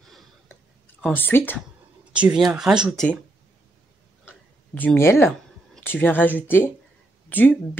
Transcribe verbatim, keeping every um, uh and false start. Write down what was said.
Ensuite, tu viens rajouter du miel, tu viens rajouter du